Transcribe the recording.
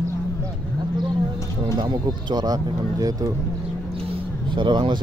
এবং দামও খুব চড়া এখন, যেহেতু সারা বাংলাদেশে।